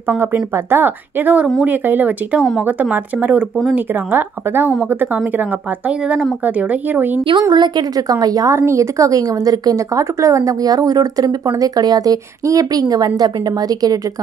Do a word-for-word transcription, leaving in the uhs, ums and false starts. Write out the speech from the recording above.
இருப்பாங்க அப்படின்னு பார்த்தா ஏதோ ஒரு மூடியை கையில வச்சுக்கிட்டு அவங்க முகத்தை மறைச்ச மாதிரி ஒரு பொண்ணு நிக்கிறாங்க. அப்பதான் அவங்க முகத்தை காமிக்கிறாங்க. பார்த்தா இதுதான் நம்ம கதையோட ஹீரோயின். இவங்களுள்ள கேட்டுட்டு இருக்காங்க, யார் நீ, எதுக்காக இங்க வந்திருக்கு, இந்த காட்டுக்குள்ள வந்தவங்க யாரும் உயிரோடு திரும்பி போனதே கிடையாது, நீ எப்படி இங்க வந்த அப்படின்ற மாதிரி கேட்டுட்டு இருக்காங்க.